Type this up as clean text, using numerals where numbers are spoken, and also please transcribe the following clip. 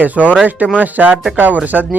સૌરાષ્ટ્રમાં 4% વરસાદની.